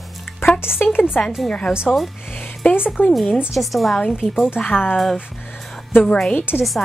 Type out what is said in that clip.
Practicing consent in your household basically means just allowing people to have the right to decide.